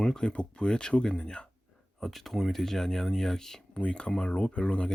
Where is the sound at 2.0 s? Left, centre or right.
Centre.